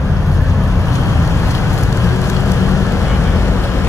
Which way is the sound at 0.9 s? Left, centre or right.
Left.